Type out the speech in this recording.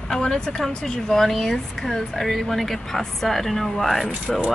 I wanted to come to Giovanni's because I really want to get pasta. I don't know why I'm so